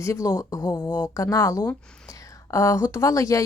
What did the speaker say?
Зі влогового каналу. Готувала я.